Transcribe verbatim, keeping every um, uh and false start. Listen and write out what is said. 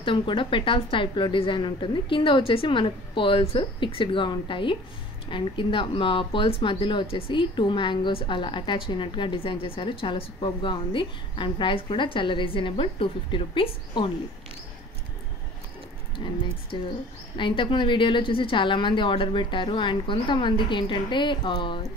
మొత్తం కూడా పెటాల్స్ టైప్లో డిజైన్ ఉంటుంది. కింద వచ్చేసి మనకు పర్ల్స్ ఫిక్స్డ్గా ఉంటాయి. అండ్ కింద పర్ల్స్ మధ్యలో వచ్చేసి టూ మ్యాంగోస్ అలా అటాచ్ అయినట్టుగా డిజైన్ చేశారు. చాలా సూపర్గా ఉంది. అండ్ ప్రైస్ కూడా చాలా reasonable, two fifty rupees only. And next, ఇంతకుముందు వీడియోలో చూసి చాలామంది ఆర్డర్ పెట్టారు. అండ్ కొంతమందికి ఏంటంటే.